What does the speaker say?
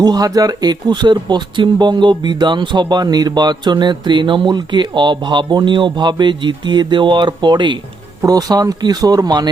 2021-এর পশ্চিমবঙ্গ বিধানসভা নির্বাচনে তৃণমূলকে অভাবনীয়ভাবে জিতিয়ে দেওয়ার পরে প্রশান্ত কিশোর মানে।